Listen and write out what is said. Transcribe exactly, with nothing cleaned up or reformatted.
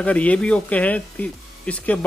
अगर ये भी ओके है तो इसके।